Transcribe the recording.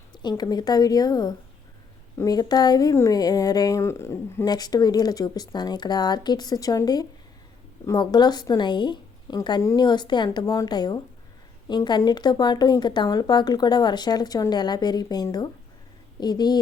ఇంకా మిగతావి నెక్స్ట్ వీడియోలో చూపిస్తాను. ఇక్కడ ఆర్కిడ్స్ చూడండి, మొగ్గలు వస్తున్నాయి. ఇంకా అన్నీ వస్తే ఎంత బాగుంటాయో. ఇంకా అన్నిటితో పాటు ఇంకా తమలపాకులు కూడా వర్షాలకు చూడండి ఎలా పెరిగిపోయిందో. ఇది.